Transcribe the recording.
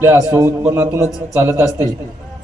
स्वउत्पन्नातूनच चालत असते.